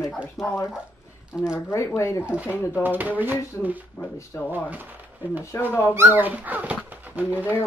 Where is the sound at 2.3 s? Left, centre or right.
Centre.